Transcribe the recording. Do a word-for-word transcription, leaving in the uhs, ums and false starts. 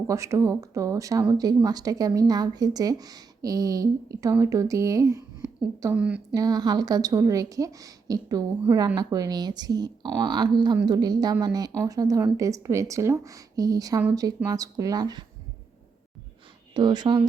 কষ্ট হোক। তো সামুদ্রিক মাছটাকে আমি না ভেজে এই টমেটো দিয়ে একদম হালকা ঝোল রেখে একটু রান্না করে নিয়েছি। আলহামদুলিল্লাহ, মানে অসাধারণ টেস্ট হয়েছিল এই সামুদ্রিক মাছগুলার। তো সন্ধ্যা।